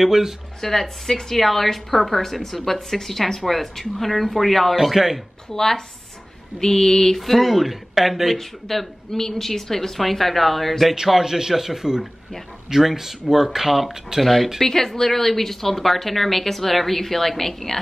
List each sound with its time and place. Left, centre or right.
0.0 s speech: centre
0.6 s a woman's voice: centre
4.9 s speech: centre
5.5 s a woman's voice: centre
7.2 s speech: centre
8.4 s a woman's voice: centre
11.1 s speech: centre
14.6 s a woman's voice: centre